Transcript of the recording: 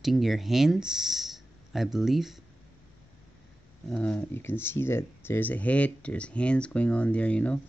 Your hands, I believe. You can see that there's a head, there's hands going on there, you know.